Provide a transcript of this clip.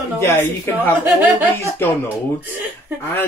Yeah, you can have all these Donalds. And